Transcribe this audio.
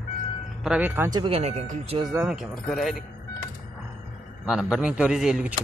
Пробег qancha bo'lgan ekan? Ключ o'zidamikan? Bir ko'raylik. Mana 1453.